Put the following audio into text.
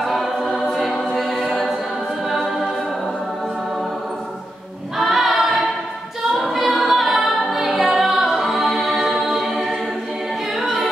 I don't feel nothing at all. You.